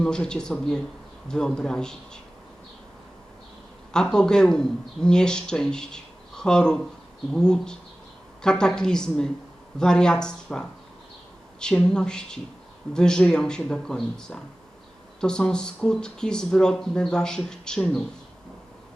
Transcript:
Możecie sobie wyobrazić. Apogeum nieszczęść, chorób, głód, kataklizmy, wariactwa, ciemności wyżyją się do końca. To są skutki zwrotne waszych czynów.